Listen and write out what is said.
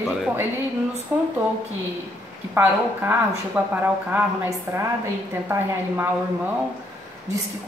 Ele nos contou que parou o carro, chegou a parar o carro na estrada e tentar reanimar o irmão. Disse que